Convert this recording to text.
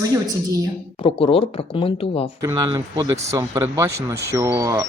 Свої оці дії? Прокурор прокоментував. Кримінальним кодексом передбачено, що